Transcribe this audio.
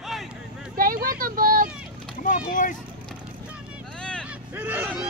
Stay with them, Bugs. Come on, boys.